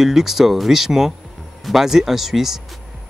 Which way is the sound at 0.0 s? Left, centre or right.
Centre.